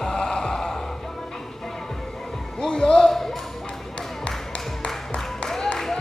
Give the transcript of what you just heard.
Booyah!